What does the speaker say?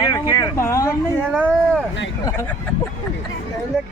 केळ.